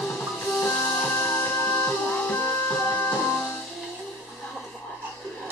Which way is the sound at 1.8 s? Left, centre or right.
Centre.